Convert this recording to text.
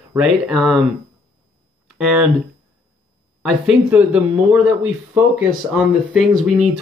Right? And I think the more that we focus on the things we need to